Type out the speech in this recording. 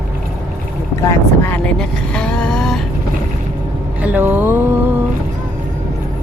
อยู่กลางสะพานเลยนะคะ ฮัลโหล